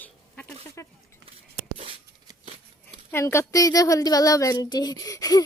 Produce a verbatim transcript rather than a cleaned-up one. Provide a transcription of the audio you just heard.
এখন করতেই তো হলদি ভালো হবে আন্টি।